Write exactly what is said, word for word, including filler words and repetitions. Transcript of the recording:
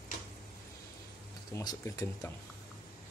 Kita masukkan kentang.